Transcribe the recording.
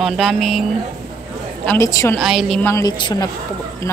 Ang daming, ang lechon ay 5 lechon na.